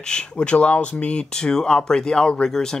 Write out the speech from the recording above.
which allows me to operate the outriggers.